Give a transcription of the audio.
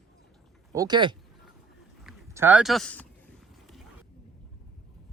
오케이. 잘 쳤어.